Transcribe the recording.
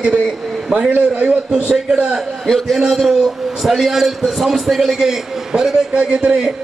ಮಹಿಳೆಯರು 50% ಇವತ್ತೇನಾದರೂ ಸ್ಥಳೀಯಾಡಳಿತ ಸಂಸ್ಥೆಗಳಿಗೆ ಬರಬೇಕಾಗಿದ್ರೆ.